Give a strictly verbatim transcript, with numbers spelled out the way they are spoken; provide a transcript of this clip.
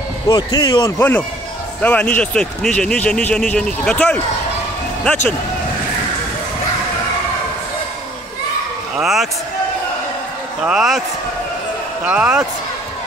Вот ты и он, понял? Давай, ниже стойка, ниже, ниже, ниже, ниже, ниже. Готовы? Начали. Такс. Такс. Такс.